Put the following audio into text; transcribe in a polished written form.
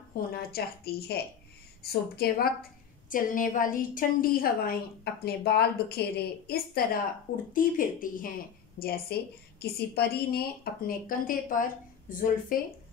होना चाहती है। सुबह के वक्त चलने वाली ठंडी हवाएं अपने बाल बखेरे इस तरह उड़ती फिरती हैं जैसे किसी परी ने अपने कंधे पर जुल्फ़े।